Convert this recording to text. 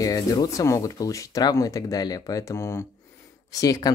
Дерутся, могут получить травмы и так далее. Поэтому все их